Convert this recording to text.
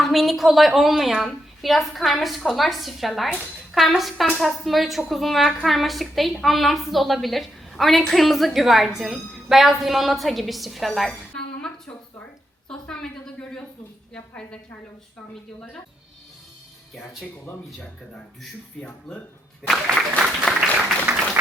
Tahmini kolay olmayan, biraz karmaşık olan şifreler. Karmaşıktan kastım böyle çok uzun veya karmaşık değil, anlamsız olabilir. Örneğin kırmızı güvercin, beyaz limonata gibi şifreler. Anlamak çok zor. Sosyal medyada görüyorsunuz yapay zeka ile oluşturulan videoları. Gerçek olamayacak kadar düşük fiyatlı.